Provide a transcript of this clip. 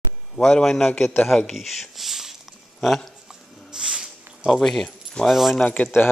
Why do I not get the huggies? Huh? Over here. Why do I not get the